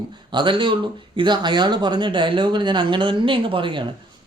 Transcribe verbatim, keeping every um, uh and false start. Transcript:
അതല്ലേ ഉള്ളൂ. ഇത് അയാൾ പറഞ്ഞ ഡയലോഗുകൾ ഞാൻ അങ്ങനെ തന്നെ അങ്ങ് പറയുകയാണ്.